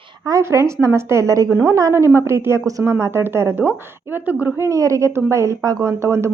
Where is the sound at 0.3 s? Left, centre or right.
Right.